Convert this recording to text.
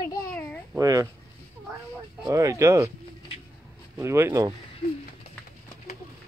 There. Where? All right, go. What are you waiting on?